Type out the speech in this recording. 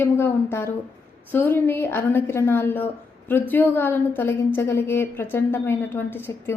ఉంటారు. సూర్యుని అరుణ కిరణాల్లో హృద్రోగాలను తొలగించగలిగే ప్రచండమైనటువంటి శక్తి.